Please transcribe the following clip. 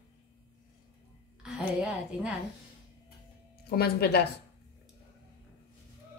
Ai, ai, tem nada. Come mais um pedaço.